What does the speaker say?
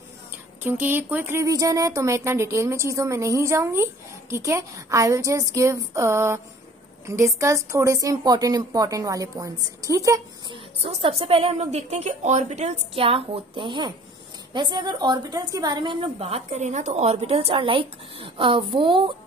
क्योंकि ये quick revision है तो मैं इतना डिटेल में चीजों में नहीं जाऊंगी, ठीक है। I will just give discuss थोड़े से इंपॉर्टेंट वाले पॉइंट्स, ठीक है। सो सबसे पहले हम लोग देखते हैं कि ऑर्बिटल्स क्या होते हैं। वैसे अगर ऑर्बिटल्स के बारे में हम लोग बात करें ना, तो orbitals are like वो